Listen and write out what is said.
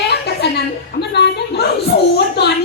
จังสันนั้น เอามันมาจังไหน มึงสูนตอน